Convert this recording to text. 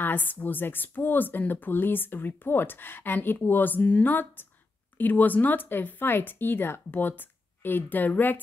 As was exposed in the police report, and it was not a fight either, but a direct.